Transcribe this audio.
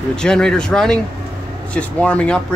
The generator's running. It's just warming up.